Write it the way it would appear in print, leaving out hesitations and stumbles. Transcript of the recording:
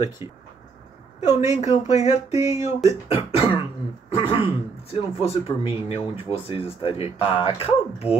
Aqui. Eu nem campanha tenho. Se não fosse por mim, nenhum de vocês estaria aqui. Ah, cala a boca.